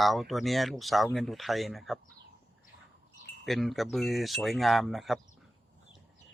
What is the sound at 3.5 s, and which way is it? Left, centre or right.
Speech, centre.